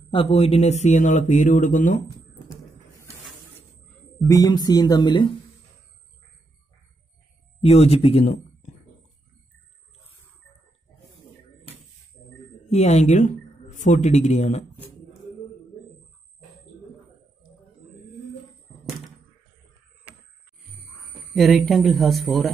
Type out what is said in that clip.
ആ പോയിന്റിന് സി എന്നുള്ള പേര് കൊടുക്കുന്നു. ബിയും സിയും തമ്മിൽ യോജിപ്പിക്കുന്നു. ഈ ആംഗിൾ 40 ഡിഗ്രിയാണ്. A rectangle has four